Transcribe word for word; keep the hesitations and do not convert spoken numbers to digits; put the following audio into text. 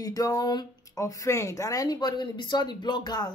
Don offend, and anybody when be saw the bloggers.